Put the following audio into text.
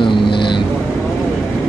Oh man.